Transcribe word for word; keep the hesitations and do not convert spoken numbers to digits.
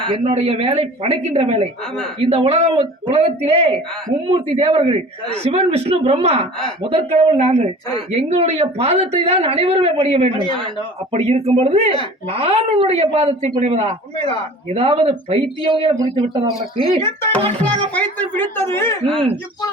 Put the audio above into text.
என்னுடைய வேலை படைக்கின்ற வேலை. இந்த உலக உலகத்திலே மும்மூர்த்தி தேவர்கள் சிவன், விஷ்ணு, பிரம்மா முதற்கடவுள் நாங்கள். எங்களுடைய பாதத்தை தான் அனைவருமே பணிய வேண்டும். அப்படி இருக்கும் பொழுது நான் உன்னுடைய பாதத்தை பணிவதா? உண்மைதான். ஏதாவது பைத்தியம் பிடித்து விட்டதா உனக்கு? எத்தனை நாட்களாக பைத்தியம் பிடித்தது? ம். இப்பொழுது.